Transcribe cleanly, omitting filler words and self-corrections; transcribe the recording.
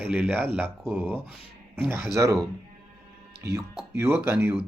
राहिलेल्या लाखो हजारो युवक आणि युवती.